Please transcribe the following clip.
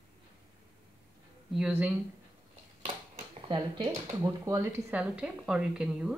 Using sellotape, a good quality sellotape, or you can use